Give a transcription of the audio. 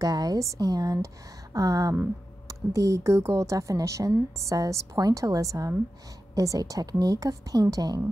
Guys, and the Google definition says pointillism is a technique of painting.